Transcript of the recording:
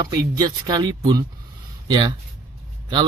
Jet sekalipun ya. Kalau